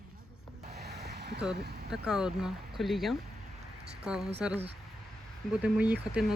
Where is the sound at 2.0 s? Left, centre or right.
Centre.